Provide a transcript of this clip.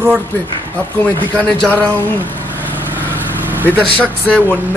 Road पे आपको मैं दिखाने जा रहा हूँ। इधर शख्स है, वो।